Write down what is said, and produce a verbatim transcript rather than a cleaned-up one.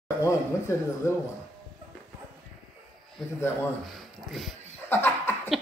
One. Look at the little one. Look at that one.